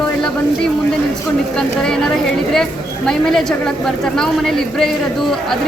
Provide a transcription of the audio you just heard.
ಎಲ್ಲ ಬಂದು ಮುಂದೆ ನಿಲ್ಸ್ಕೊಂಡು ನಿಂತ್ಕೊಂತಾರೆ. ಏನಾರ ಹೇಳಿದರೆ ಮೈ ಮೇಲೆ ಜಗಳಕ್ಕೆ ಬರ್ತಾರೆ. ನಾವು ಮನೇಲಿ ಇಬ್ಬರೇ ಇರೋದು. ಅದ್ರ.